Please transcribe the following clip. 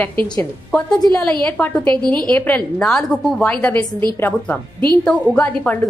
ప్రకటించింది. కొత్త జిల్లాల ఏర్పాటు తేదీని ఏప్రిల్ 4కు వాయిదా వేసింది ప్రభుత్వం. దీంతో ఉగాది పండుగ.